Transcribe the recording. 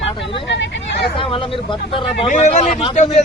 మాట ఇది. తలకాయ వల్ల మీరు బతుకుతారా బాబు? మేము ఎవరిని డిస్టర్బ్.